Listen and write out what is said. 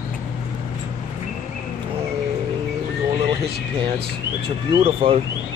Oh, your little hissy pants, but you're beautiful.